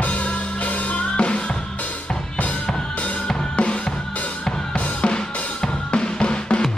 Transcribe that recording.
(no speech)